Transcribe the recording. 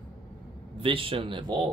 Vision Evolve.